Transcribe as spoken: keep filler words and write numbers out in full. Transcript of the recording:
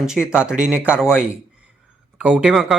तातडीने कारवाई. कवठेमहांकाळ.